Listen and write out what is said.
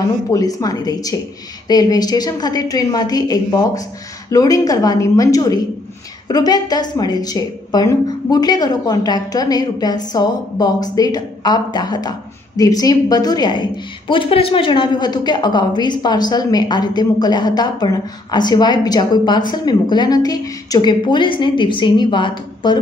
Police માની રહી છે. રેલવે સ્ટેશન ખાતે ટ્રેનમાંથી એક બોક્સ લોડિંગ કરવાની મંજૂરી રૂપિયા 10 મળેલ છે, પણ બુટલેગરો કોન્ટ્રાક્ટરને રૂપિયા 100 બોક્સ દીઠ આપતા હતા. દીપસિંહ બદુરિયાએ પૂછપરછમાં જણાવ્યું હતું કે અગાઉ 20 પાર્સલ મેં આ રીતે મોકલ્યા હતા, પણ આ સિવાય બીજા કોઈ પાર્સલ મેં મોકલ્યા નથી. જોકે પોલીસને દીપસિંહની વાત પર